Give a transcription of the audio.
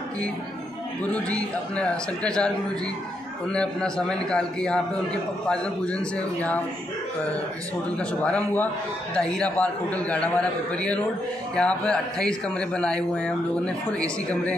कि गुरुजी अपने शंकराचार्य गुरुजी उन्होंने अपना समय निकाल के यहाँ पे उनके पादन पूजन से यहाँ इस होटल का शुभारंभ हुआ। The Heera park hotel, Gadawara, Pipariya road. यहाँ पर 28 कमरे बनाए हुए हैं हम लोगों ने, फुल एसी कमरे।